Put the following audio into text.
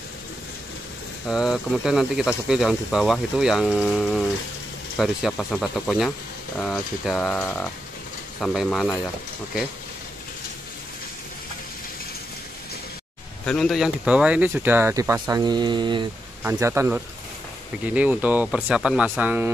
Kemudian nanti kita sepil yang di bawah itu yang baru siap pasang batokonya, sudah sampai mana ya. Oke. Dan untuk yang di bawah ini sudah dipasangi anjatan lur. Begini untuk persiapan masang